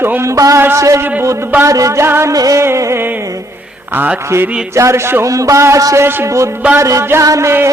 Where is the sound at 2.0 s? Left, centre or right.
Right.